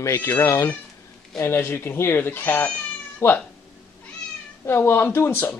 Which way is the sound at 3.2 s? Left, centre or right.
Left.